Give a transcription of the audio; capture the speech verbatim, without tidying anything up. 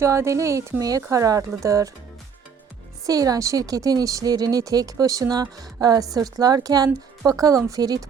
Mücadele etmeye kararlıdır. Seyran şirketin işlerini tek başına e, sırtlarken bakalım Ferit.